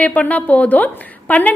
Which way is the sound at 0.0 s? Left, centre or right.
Left.